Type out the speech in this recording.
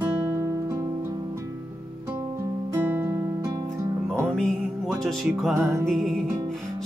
莫名我就喜欢你。